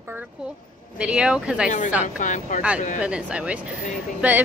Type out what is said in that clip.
Vertical video because I suck at putting it sideways. But